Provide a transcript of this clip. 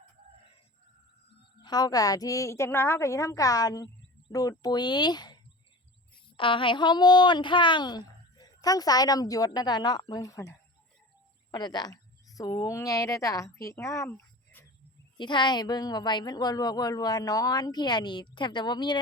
เฮากะที่อีกจักหน่อยเฮากะสิทำการดูดปุ๋ย ให้ฮอร์โมนทางสายน้ำหยดนะจ๊ะเนาะ เบิ่งพุ่นน่ะ พุ่นน่ะจ้ะ สูงใหญ่เด้อจ้ะ พริกงาม สิถ่ายให้เบิ่งว่าใบมันอัวรัวอัวรัว หนอนเพลี้ยนี่แทบจะบ่มีเลย